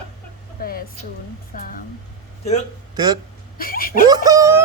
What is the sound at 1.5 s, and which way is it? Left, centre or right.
Speech, left.